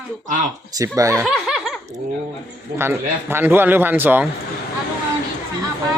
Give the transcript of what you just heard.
อ้าว 10 ใบนะ โอ้ พันถ้วนหรือ1,200 เอาลุงเอานี้ใช่ไหมเอาไป